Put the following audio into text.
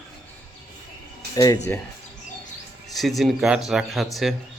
এই যে সিজন কাঠ রাখা আছে।